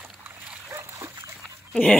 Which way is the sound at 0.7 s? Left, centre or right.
Right.